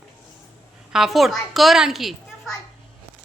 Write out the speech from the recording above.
हा, फोड कर आणखी.